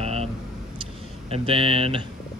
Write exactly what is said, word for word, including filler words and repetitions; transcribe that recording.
Um, and then